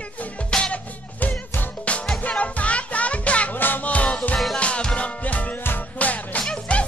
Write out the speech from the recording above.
And get a $5 cracker. When I'm all the way live and I'm definitely not crabbing. It's just